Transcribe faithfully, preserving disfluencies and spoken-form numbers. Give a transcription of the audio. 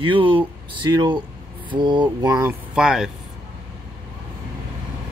U zero four one five.